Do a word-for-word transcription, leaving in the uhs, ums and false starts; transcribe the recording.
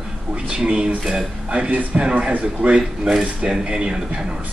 which means that I P S panel has a great merits than any other panels.